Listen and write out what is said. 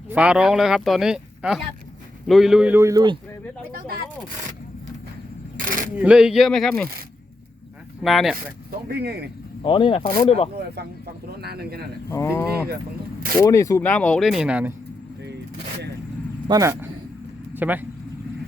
ฟ้าร้องแล้วครับตอนนี้เอา ลุยลุยลุยลุย ไม่ต้องดัด เหลืออีกเยอะไหมครับนี่ นาเนี่ย ต้องดิ้งเองนี่ อ๋อนี่นะฝั่งนู้นด้วยบ่ ฝั่งถนนนาหนึ่งแค่นั้นแหละ อ๋อ ดิ้งนี่กับฝั่งนู้น โอ้นี่สูบน้ำออกได้นี่นานี่ นั่นน่ะ ใช่ไหม